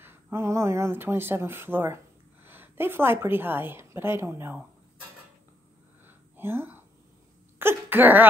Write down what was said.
I don't know, you're on the 27th floor. They fly pretty high, but I don't know. Yeah? Good girl.